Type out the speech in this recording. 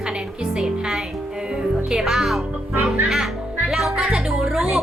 คะแนนพิเศษให้ เออ โอเคเปล่า อ่ะ เราก็จะดูรูป